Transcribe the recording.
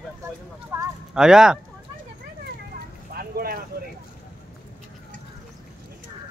आजा.